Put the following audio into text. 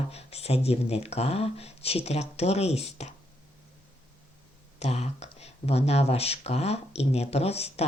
Садівника чи тракториста? Так, вона важка і непроста.